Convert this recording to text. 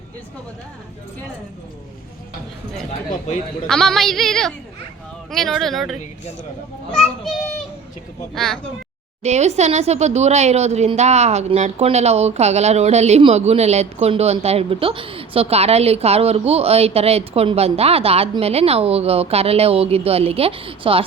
ಅಮ್ಮ ಅಮ್ಮ, ಇರು ಇರು, ಹಂಗೆ ನೋಡು ನೋಡ್ರಿ. ಹಾಂ, ದೇವಸ್ಥಾನ ಸ್ವಲ್ಪ ದೂರ ಇರೋದ್ರಿಂದ ನಡ್ಕೊಂಡೆಲ್ಲ ಹೋಗೋಕ್ಕಾಗಲ್ಲ ರೋಡಲ್ಲಿ ಮಗುನೆಲ್ಲ ಎತ್ಕೊಂಡು ಅಂತ ಹೇಳ್ಬಿಟ್ಟು, ಸೊ ಕಾರಲ್ಲಿ ಕಾರ್ವರೆಗೂ ಈ ಥರ ಎತ್ಕೊಂಡು ಬಂದ. ಅದಾದಮೇಲೆ ನಾವು ಕಾರಲ್ಲೇ ಹೋಗಿದ್ದು ಅಲ್ಲಿಗೆ. ಸೊ.